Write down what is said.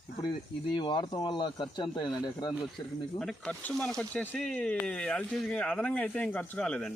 ఇప్పుడు ఇది వాడటం వల్ల ఖర్చు ఎంత అయిందండి ఎకరానికి వచ్చేసరికి మీకు? అంటే ఖర్చు మనకు వచ్చేసి ఎల్టీజీ అదనంగా అయితే ఏం ఖర్చు కాలేదండి.